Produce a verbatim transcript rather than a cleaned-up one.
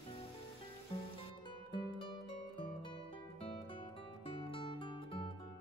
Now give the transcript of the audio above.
(no speech)